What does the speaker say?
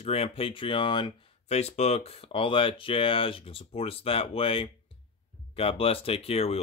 Instagram, Patreon, Facebook, all that jazz. You can support us that way. God bless. Take care. We will.